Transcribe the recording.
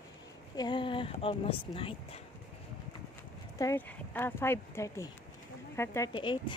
Yeah, almost night. 5:30. 5:38.